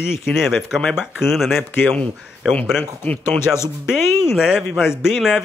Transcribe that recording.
Chique, né? Vai ficar mais bacana, né? Porque é um branco com tom de azul bem leve, mas bem leve.